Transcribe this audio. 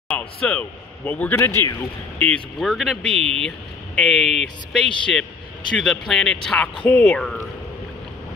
So, what we're gonna do is we're gonna be a spaceship to the planet Takor.